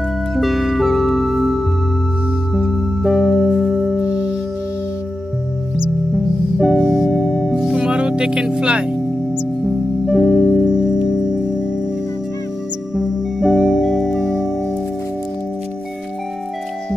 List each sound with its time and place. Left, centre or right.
0.4 s music: centre
6.1 s music: centre
7.6 s music: centre
9.7 s music: centre
10.7 s music: centre
12.9 s music: centre